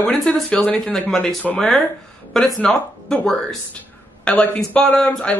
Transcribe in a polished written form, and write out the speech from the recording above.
I wouldn't say this feels anything like Monday swimwear, but it's not the worst. I like these bottoms. I